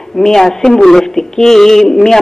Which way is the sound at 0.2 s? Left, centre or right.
Centre.